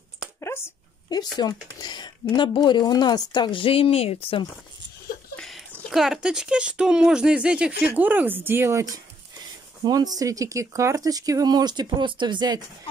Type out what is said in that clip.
Раз, и все. В наборе у нас также имеются карточки, что можно из этих фигурок сделать. Вон, смотрите, какие карточки. Вы можете просто взять.